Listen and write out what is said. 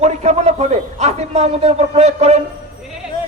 পরীক্ষামূলকভাবে আসিফ মাহমুদের উপর প্রয়োগ করেন।